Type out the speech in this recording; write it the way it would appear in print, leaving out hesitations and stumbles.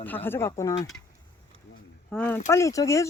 다 가져갔구나. 빨리 저기 해주.